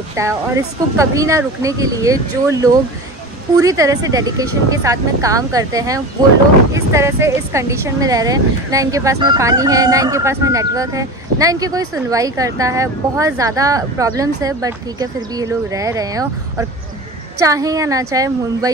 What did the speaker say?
रुकता है और इसको कभी ना रुकने के लिए जो लोग पूरी तरह से डेडिकेशन के साथ में काम करते हैं वो लोग इस तरह से इस कंडीशन में रह रहे हैं। ना इनके पास में पानी है, ना इनके पास में नेटवर्क है, ना इनकी कोई सुनवाई करता है। बहुत ज़्यादा प्रॉब्लम्स है, बट ठीक है, फिर भी ये लोग रह रहे हैं और चाहें या ना चाहे मुंबई।